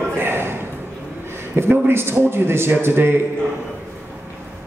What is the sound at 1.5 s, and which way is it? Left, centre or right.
A man's voice, right.